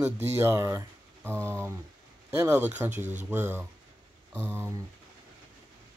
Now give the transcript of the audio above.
The DR, and other countries as well.